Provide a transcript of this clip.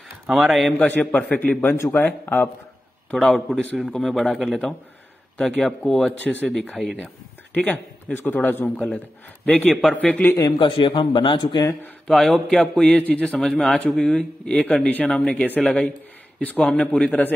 हमारा एम का shape perfectly बन चुका है। आप थोड़ा आउटपुट स्क्रीन को मैं बड़ा कर लेता हूँ ताकि आपको अच्छे से दिखाई दे, ठीक है। इसको थोड़ा जूम कर लेते हैं। देखिए परफेक्टली एम का शेप हम बना चुके हैं। तो I hope कि आपको ये चीजें समझ में आ चुकी हुई। ये कंडीशन हमने कैसे लगाई, इसको हमने पूरी तरह से।